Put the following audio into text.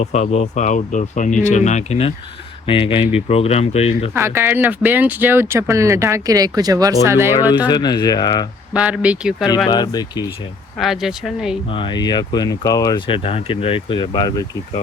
Sofa બોફા, outdoor furniture નાખીને અહીંયા કંઈ બી પ્રોગ્રામ કરીને. આ kind of bench જેવું જ છે, પણ એને ઢાંકી રાખ્યું છે, વરસાદ આવ્યો હતો. ઓલું વાળું છે ને જે આ બારબીક્યુ કરવાનું. બારબેક્યુ છે. આ જે છે ને ઈ. હા, એ આખું એનું કવર છે, ઢાંકીને રાખ્યું છે, બારબેક્યુ કવર.